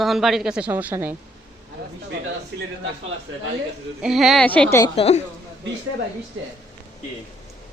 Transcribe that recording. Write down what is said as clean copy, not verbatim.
তখন বাড়ির কাছে সমস্যা নেই। হ্যাঁ, সেটাই তো। 20টা বাই 20টা। কি?